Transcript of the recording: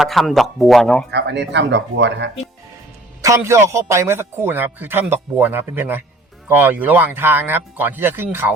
ถ้ำดอกบัวเนาะ ครับ อันนี้ถ้ำดอกบัวนะฮะ ถ้ำที่เราเข้าไปเมื่อสักครู่นะครับ คือถ้ำดอกบัวนะครับเพื่อนๆนะก็อยู่ระหว่างทางนะครับ ก่อนที่จะขึ้นเขา